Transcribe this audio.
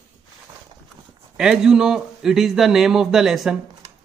As you know, it is the name of the lesson.